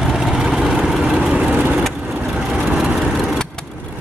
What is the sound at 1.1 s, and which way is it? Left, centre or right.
Vehicle, centre.